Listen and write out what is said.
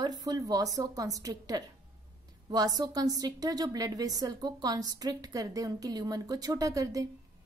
Powerful vasoconstrictor, vasoconstrictor जो blood vessel को constrict कर दे, उनके ल्यूमन को छोटा कर दे।